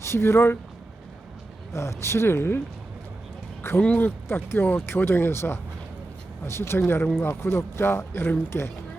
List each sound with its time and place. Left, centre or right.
0.0 s speech: left
1.7 s speech: left
3.9 s speech: left
7.2 s speech: left